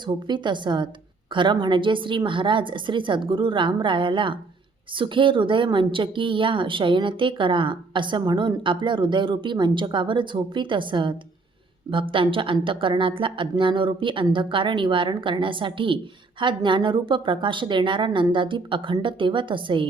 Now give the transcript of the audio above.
झोपवीत असत. खरं म्हणजे श्री महाराज श्री सद्गुरू रामरायाला सुखे हृदय मंचकी या शयनते करा असं म्हणून आपल्या हृदयरूपी मंचकावर झोपवीत असत. भक्तांच्या अंतःकरणातला अज्ञानरूपी अंधकार निवारण करण्यासाठी हा ज्ञानरूप प्रकाश देणारा नंदादीप अखंड तेवत असे.